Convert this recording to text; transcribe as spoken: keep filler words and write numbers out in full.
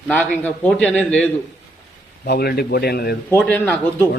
నాకు ఇంకా పోటీ అనేది లేదు. బాబురెడ్డికి పోటీ అనేది లేదు. పోటీ అనేది నాకు వద్దు.